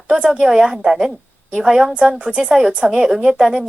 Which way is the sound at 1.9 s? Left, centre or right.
Right.